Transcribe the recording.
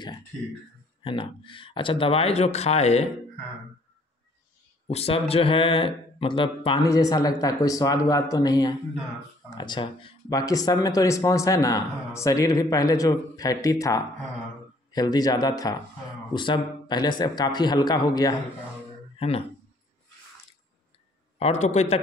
है। ठीक है ना। अच्छा, दवाई जो खाए हाँ। वो सब जो है मतलब पानी जैसा लगता है, कोई स्वाद वाद तो नहीं है? ना। अच्छा, बाकी सब में तो रिस्पॉन्स है ना? हाँ। शरीर भी पहले जो फैटी था, हाँ। हेल्दी ज़्यादा था, हाँ। वो सब पहले से अब काफ़ी हल्का हो गया हल्का हो गया है ना। और तो कोई तक।